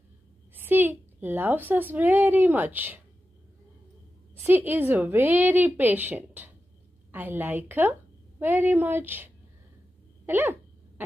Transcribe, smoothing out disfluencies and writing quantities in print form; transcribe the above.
She loves us very much. She is very patient. I like her very much. ହେଲା।